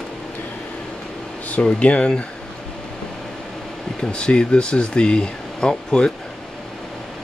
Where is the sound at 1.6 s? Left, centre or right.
Left.